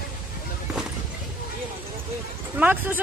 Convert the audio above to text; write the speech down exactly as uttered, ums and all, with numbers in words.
Макс уже.